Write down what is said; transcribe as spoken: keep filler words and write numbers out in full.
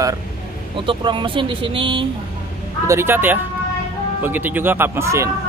Untuk ruang mesin di sini udah dicat ya. Begitu juga kap mesin.